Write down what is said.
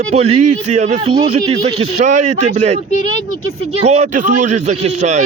Поліція, ви служите і захищаєте, блядь. Передники сиділи. Кого ти служиш, захищаєш?